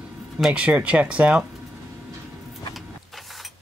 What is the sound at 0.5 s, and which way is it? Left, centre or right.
Speech, right.